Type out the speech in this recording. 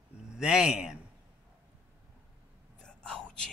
than the OG.